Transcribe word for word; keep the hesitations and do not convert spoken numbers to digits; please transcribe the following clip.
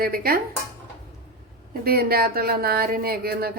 എടുക്കാം. ഇത് ഇതിന്റെ അകത്തുള്ള നാരിനെയൊക്കെ ഒന്ന്.